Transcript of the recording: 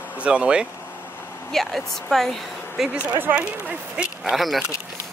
Is it on the way? Yeah, it's by Baby's Horse. Why are you in my face? I don't know.